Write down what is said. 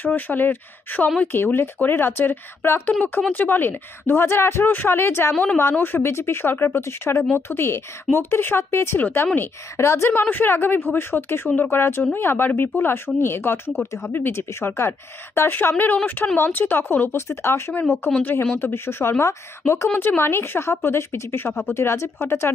সালের সময়কে উল্লেখ করে রাজ্যের প্রাক্তন মুখ্যমন্ত্রী বলেন, 2018 সালে যেমন মানুষ বিজেপি সরকার প্রতিষ্ঠার মধ্য দিয়ে মুক্তির স্বাদ পেয়েছিল, তেমনি রাজ্যের মানুষের আগামী ভবিষ্যৎকে সুন্দর করার জন্যই আবার বিপুল আসন নিয়ে গঠন করতে হবে বিজেপি সরকার। তার সামনের অনুষ্ঠান মঞ্চে তখন উপস্থিত আসামের মুখ্যমন্ত্রী হিমন্ত বিশ্ব শর্মা, মুখ্যমন্ত্রী মানিক সাহা, প্রদেশ বিজেপি সভাপতি রাজীব ভট্টাচার্য।